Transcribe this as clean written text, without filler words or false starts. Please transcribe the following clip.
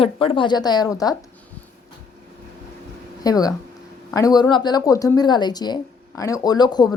झटपट भाज्या तयार होतात. हे बघा, आणि वरून आपल्याला कोथिंबीर घालायची आहे आणि ओलं खोबरं.